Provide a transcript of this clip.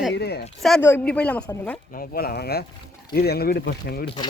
Sir, இதோ இப்படி போயிடலாமா சார்? நம்ம போகலாம் வாங்க. இது எங்கள் வீடு, எங்கள் வீடு சொல்ல.